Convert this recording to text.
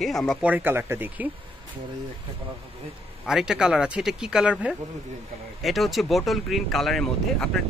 আমরা পরের কালারটা দেখি। আরেকটা কালার আছে, এটা কি কালার ভাই? এটা হচ্ছে বটল গ্রিন কালারের মধ্যে। আপনার।